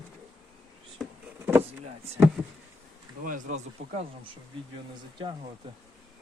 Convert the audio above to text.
Все, ізоляція. Давай зразу покажемо, щоб відео не затягувати.